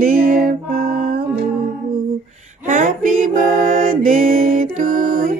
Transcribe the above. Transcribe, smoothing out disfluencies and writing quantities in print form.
Dear Babu, happy birthday to.